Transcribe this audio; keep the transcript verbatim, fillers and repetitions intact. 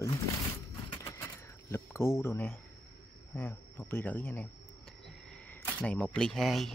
Lụp cu đồ nè, một ly rưỡi nha anh em. Này một ly hai.